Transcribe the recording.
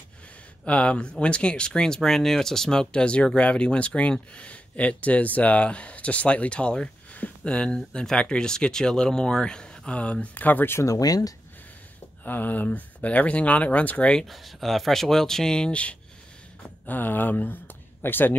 Windscreen's brand new. It's a smoked zero gravity windscreen. It is just slightly taller than factory, just get you a little more coverage from the wind. But everything on it runs great. Fresh oil change. Like I said, new.